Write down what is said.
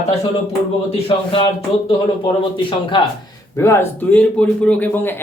27 হলো পূর্ববর্তী সংখ্যা আর 14 হলো পরবর্তী সংখ্যা। ভিউয়ার্স, 2-এর পরিপূরক এবং